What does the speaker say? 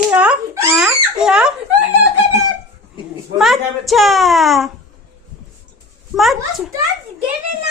Here? Ha? Here? Matcha. Matcha. That's getting.